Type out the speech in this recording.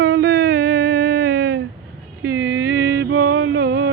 কি বলো।